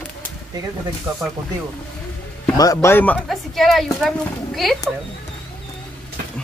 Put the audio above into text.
¿Qué quieres que te para contigo? Va, Porque si quiere ayudarme un poquito.